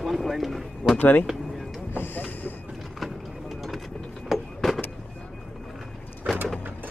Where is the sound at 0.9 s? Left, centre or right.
Left.